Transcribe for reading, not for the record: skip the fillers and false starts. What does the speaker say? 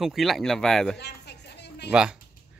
Không khí lạnh là về rồi. Vâng.